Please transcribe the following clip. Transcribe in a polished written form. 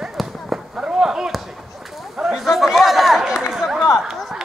Хорош! Лучший! Без забрать!